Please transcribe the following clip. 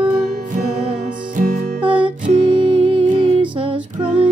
Confess that Jesus Christ.